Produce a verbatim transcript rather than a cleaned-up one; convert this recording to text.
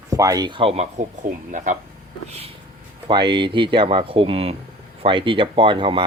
ไฟเข้ามาควบคุมนะครับ ไฟที่จะมาคุมไฟที่จะป้อนเข้ามา